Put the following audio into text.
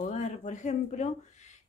Hogar, por ejemplo.